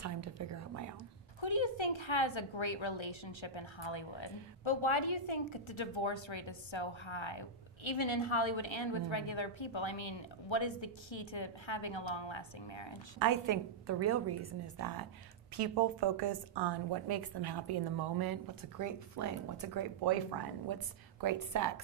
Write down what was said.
Time to figure out my own. Who do you think has a great relationship in Hollywood? But why do you think the divorce rate is so high, even in Hollywood and with regular people? I mean, what is the key to having a long-lasting marriage? I think the real reason is that people focus on what makes them happy in the moment, what's a great fling, what's a great boyfriend, what's great sex.